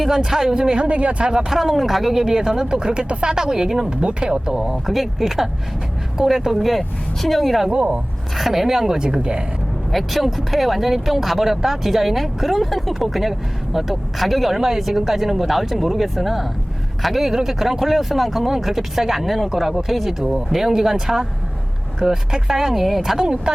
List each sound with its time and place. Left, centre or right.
0.0 s speech: centre; by 1.3 s right
1.3 s speech: centre
1.5 s speech: centre; by 3.3 s right
3.3 s speech: centre
3.8 s speech: right
4.9 s speech: centre
6.7 s speech: centre
7.7 s speech: right
8.4 s speech: centre; by 9.4 s right
9.9 s speech: centre